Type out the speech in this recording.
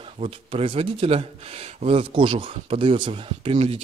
Вот производителя. В этот кожух подается принудительно.